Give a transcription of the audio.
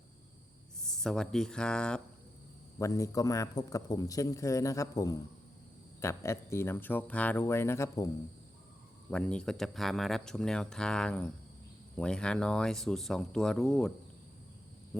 สวัสดีครับ วันนี้ก็มาพบกับผมเช่นเคยนะครับผม กับแอดตีนำโชคพารวยนะครับผม วันนี้ก็จะพามารับชมแนวทาง หวยฮานอยสูตร 2 ตัวรูด